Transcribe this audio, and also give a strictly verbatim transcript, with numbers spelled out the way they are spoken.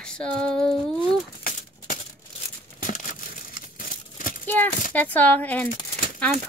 So yeah, that's all, and I'm